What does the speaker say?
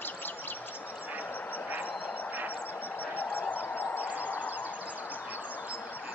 (no speech)